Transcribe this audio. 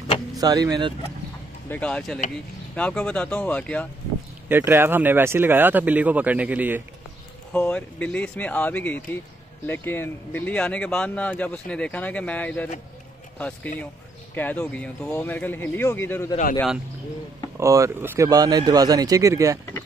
सारी मेहनत बेकार चलेगी। मैं आपको बताता हूँ हुआ क्या। ये ट्रैप हमने वैसे ही लगाया था बिल्ली को पकड़ने के लिए, और बिल्ली इसमें आ भी गई थी, लेकिन बिल्ली आने के बाद ना जब उसने देखा ना कि मैं इधर फंस गई हूँ, कैद हो गई हूँ, तो वो मेरे ख्याल हिली होगी इधर उधर आलियान, और उसके बाद ना दरवाज़ा नीचे गिर गया।